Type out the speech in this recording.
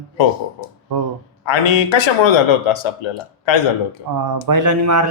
हो हो हो. हो. आणि कशामुळे झालं होतं असं आपल्याला? काय झालं होतं? बैलांनी मारलं.